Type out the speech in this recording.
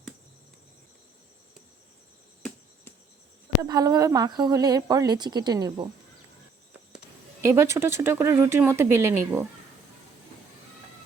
ওটা ভালোভাবে মাখা হলে এরপর লেচি কেটে নেব। এবার ছোট ছোট করে রুটির মতো বেলে নেব।